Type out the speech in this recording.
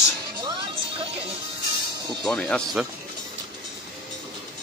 What's cooking? Oh, blimey, it has as well.